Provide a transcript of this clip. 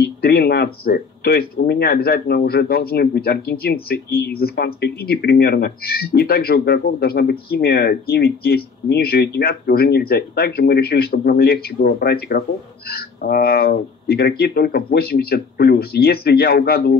Три нации. То есть у меня обязательно уже должны быть аргентинцы и из испанской лиги примерно. И также у игроков должна быть химия 9-10. Ниже девятки уже нельзя. И также мы решили, чтобы нам легче было брать игроков, игроки только 80+. Если я угадываю